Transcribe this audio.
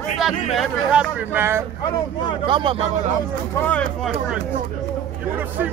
Sad, man. Be happy, man. I don't mind. Come on, my brother. I'm tired, my friend. You would have seen.